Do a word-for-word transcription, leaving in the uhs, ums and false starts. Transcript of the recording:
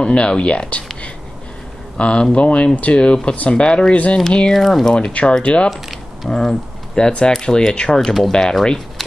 Know yet. I'm going to put some batteries in here. I'm going to charge it up. Uh, that's actually a chargeable battery.